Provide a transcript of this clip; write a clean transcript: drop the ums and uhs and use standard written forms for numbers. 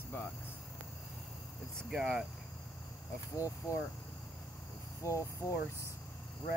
Box. It's got a full force.